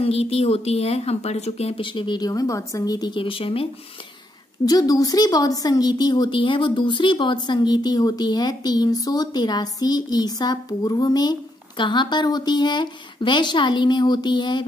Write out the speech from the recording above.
संगीति होती है, हम पढ़ चुके हैं पिछले वीडियो में बौद्ध संगीति के विषय में। जो दूसरी बौद्ध संगीति होती है वो दूसरी बौद्ध संगीति होती है 383 ईसा पूर्व में। कहाँ पर होती है? वैशाली में होती है।